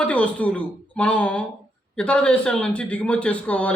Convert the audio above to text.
వస్తువులు మనం ఇతర దేశాల నుంచి దిగుమతి చేసుకోవాలి.